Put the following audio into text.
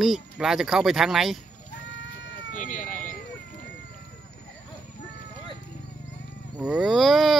นี่ปลาจะเข้าไปทางไหน ไม่มีอะไรเลย เอ